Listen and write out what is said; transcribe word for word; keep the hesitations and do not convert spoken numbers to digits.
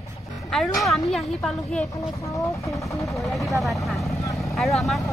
আৰু আমি আহি পালোহি। এইফালে চাওক, শ্ৰী শ্ৰী বৈৰাগী বাবা থান। আৰু আমাৰ।